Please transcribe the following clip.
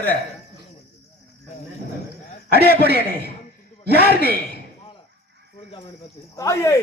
அடியே பொடியனே, யார் நீ? தாயே.